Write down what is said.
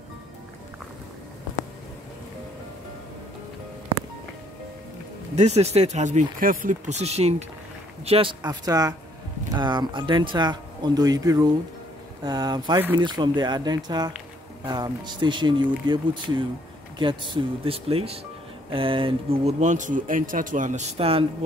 This estate has been carefully positioned just after Adenta on the Oyibi Road. 5 minutes from the Adenta station, you would be able to get to this place, and we would want to enter to understand.